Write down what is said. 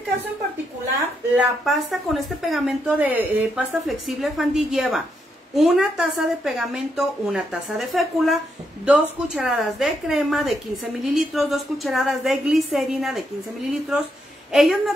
Caso en particular, la pasta con este pegamento de pasta flexible Fandy lleva una taza de pegamento, una taza de fécula, 2 cucharadas de crema de 15 mililitros, 2 cucharadas de glicerina de 15 mililitros. Ellos me